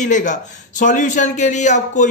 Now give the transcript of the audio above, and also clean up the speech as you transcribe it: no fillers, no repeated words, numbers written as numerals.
मिलेगा। सॉल्यूशन के लिए आपको।